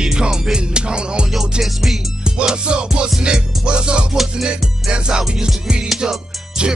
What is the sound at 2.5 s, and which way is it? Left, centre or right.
Music, right.